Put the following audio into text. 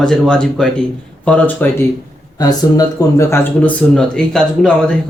নামাজের ওয়াজিব কয়টি, ফরজ কয়টি, সুন্নত কোন কাজগুলো সুন্নত, এই কাজগুলো আমাদের।